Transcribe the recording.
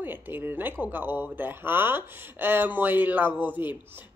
Ili nekoga ovde, ha? Moji lavovi.